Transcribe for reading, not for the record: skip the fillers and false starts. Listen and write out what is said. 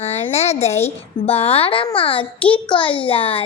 மனதை பாரமாக்கிக் கொள்ளாதே.